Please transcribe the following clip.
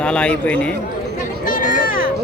చాలా అయిపోయినాయి.